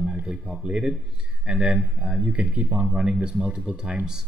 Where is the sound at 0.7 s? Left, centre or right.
Centre.